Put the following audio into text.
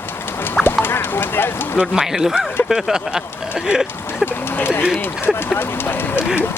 รถใหม่เลย